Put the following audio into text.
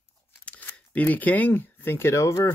B.B. King, Think It Over.